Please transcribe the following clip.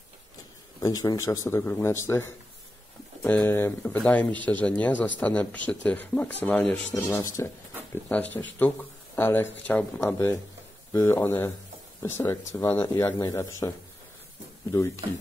Będziesz większał stado krów mlecznych? Wydaje mi się, że nie. Zostanę przy tych maksymalnie 14-15 sztuk, ale chciałbym, aby były one wyselekcjonowane i jak najlepsze dójki.